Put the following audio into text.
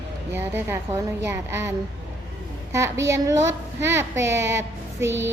เดี๋ยวเด้อค่ะ ขออนุญาตอ่าน ทะเบียนรถ 584